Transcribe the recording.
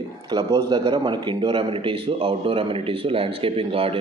Club house దగ్గర మనకి indoor amenities, outdoor amenities, landscaping garden.